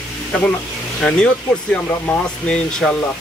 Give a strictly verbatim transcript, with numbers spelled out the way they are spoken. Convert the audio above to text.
এখন নিয়ত করছি আমরা মাছ নিয়ে ইনশাল্লাহ।